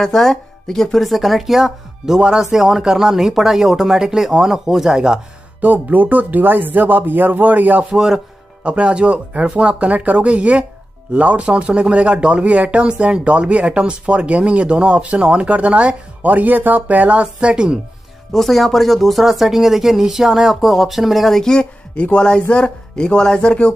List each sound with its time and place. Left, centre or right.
0.0 s speech: centre
5.6 s speech: right
7.9 s speech: centre
8.6 s speech: right
18.3 s speech: centre
21.4 s speech: centre
21.9 s speech: left